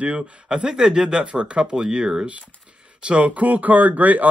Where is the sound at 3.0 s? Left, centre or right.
Right.